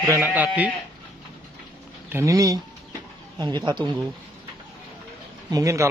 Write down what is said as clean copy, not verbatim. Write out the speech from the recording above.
Beranak tadi. Dan ini yang kita tunggu. Mungkin kalau